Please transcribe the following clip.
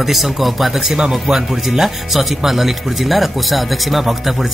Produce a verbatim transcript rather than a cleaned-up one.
प्रदेश संघको उपाध्यक्षमा मकवानपुर जिल्ला, सचिवमा ललितपुर जिल्ला र कोषाध्यक्षमा भक्तपुर।